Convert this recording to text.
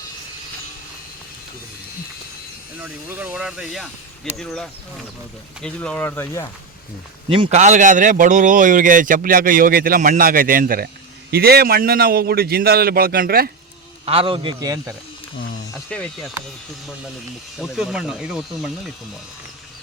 ನೋಡಿ, ಹುಳುಗಳು ಓಡಾಡ್ತಾ ಇದೆಯಾ? ಗೆಜ್ಜಿಲು ಹುಳ, ಗೆಜ್ಜಿಲು ಹುಳ ಓಡಾಡ್ತಾ ಇದೆಯಾ? ನಿಮ್ಮ ಕಾಲ್ಗಾದರೆ ಬಡವರು ಇವ್ರಿಗೆ ಚಪ್ಪಲಿ ಹಾಕೋ ಯೋಗ್ಯತೆ ಇಲ್ಲ, ಮಣ್ಣು ಹಾಕೈತೆ ಅಂತಾರೆ. ಇದೇ ಮಣ್ಣನ್ನು ಹೋಗ್ಬಿಟ್ಟು ಜಿಂದಾಲಲ್ಲಿ ಬಳಕೊಂಡ್ರೆ ಆರೋಗ್ಯಕ್ಕೆ ಅಂತಾರೆ. ಅಷ್ಟೇ ವ್ಯತ್ಯಾಸ. ಉತ್ತದ ಮಣ್ಣು ಇದು, ಉತ್ತದ ಮಣ್ಣಲ್ಲಿ ತುಂಬ.